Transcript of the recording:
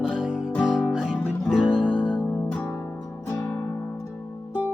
ใหม่ ให้เหมือนเดิม